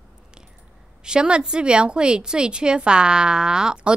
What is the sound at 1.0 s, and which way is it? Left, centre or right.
A woman's voice, right.